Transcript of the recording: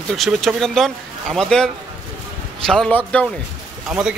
শুভেচ্ছা অভিনন্দন। আমাদের সারা লকডাউনে আমাদেরকে।